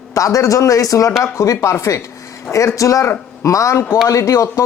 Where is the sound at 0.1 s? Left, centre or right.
Left.